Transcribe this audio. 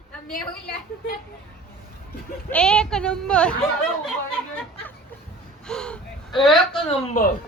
એક નંબર. એક નંબર.